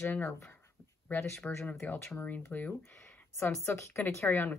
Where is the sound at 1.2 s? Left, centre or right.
Left.